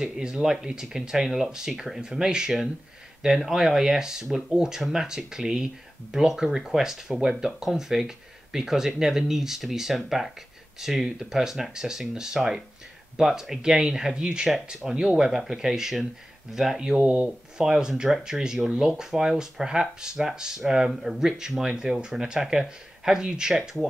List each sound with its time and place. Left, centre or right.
0.0 s speech: centre
2.0 s speech: centre
20.9 s speech: centre
21.2 s speech: centre